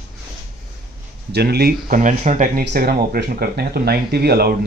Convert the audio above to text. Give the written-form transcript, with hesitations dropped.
Generally conventional technique से अगर हम ऑपरेशन करते हैं तो 90 भी अलाउड।